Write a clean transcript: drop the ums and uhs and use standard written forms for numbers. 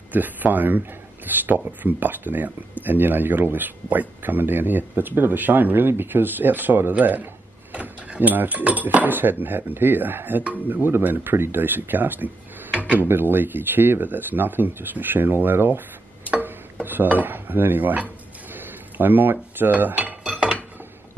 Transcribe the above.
The foam to stop it from busting out. And you know, you got all this weight coming down here. But it's a bit of a shame really, because outside of that, you know, if this hadn't happened here, it would have been a pretty decent casting. A little bit of leakage here, but that's nothing. Just machine all that off. So, but anyway, I might